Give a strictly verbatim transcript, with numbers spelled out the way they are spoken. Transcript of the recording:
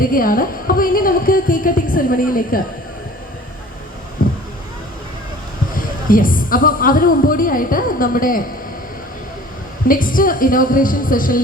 വരികയാണ്. അപ്പൊ ഇനി നമുക്ക് കേക്ക് കട്ടിംഗ് സെറിമണിയിലേക്ക്. യെസ്, അപ്പം അതിനു മുമ്പോടിയായിട്ട് നമ്മുടെ നെക്സ്റ്റ് ഇനോഗ്രേഷൻ സെഷനിൽ.